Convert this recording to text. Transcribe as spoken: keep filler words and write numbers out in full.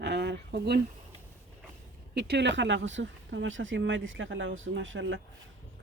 আর হগুন ইটু হইলো খালা কচু, তো আমার শাশি আম্মাই দিছিল খালা কচু, মাশাল্লাহ।